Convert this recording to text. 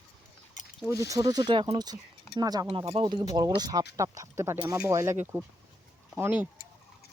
ওই যে ছোটো ছোটো এখনও। না, যাবো না বাবা, ওদিকে বড় বড় সাপ টাপ থাকতে পারে, আমার ভয় লাগে খুব। অনি।